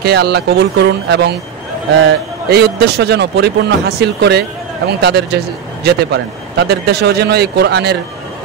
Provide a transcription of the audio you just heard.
আল্লাহ কবুল করুন এবং এই উদ্দেশ্য যেন পরিপূর্ণ হাসিল করে এবং তাদের যেতে পারেন, তাদের দেশেও যেন এই কোরআনের।